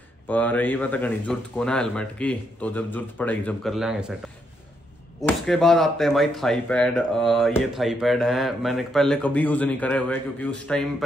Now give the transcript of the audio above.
पर ये बात घनी जरूरत को ना हेलमेट की, तो जब जरूरत पड़ेगी जब कर लेंगे सेट। उसके बाद आते हैं भाई थाई पैड। ये थाई पैड है, मैंने पहले कभी यूज नहीं करे हुए, क्योंकि उस टाइम पे।